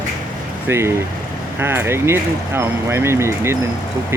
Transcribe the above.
สี่ ห้าอีกนิดนึงเอาไว้ไม่มีอีกนิดนึงทุกที